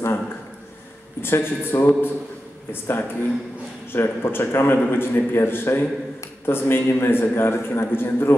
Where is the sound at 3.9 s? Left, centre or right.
Left.